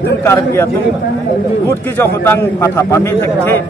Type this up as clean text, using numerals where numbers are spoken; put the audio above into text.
Itum Karbi atum vote kejok ahut abang matha pame thekthe.